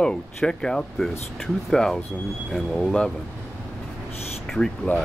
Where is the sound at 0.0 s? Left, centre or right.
Centre.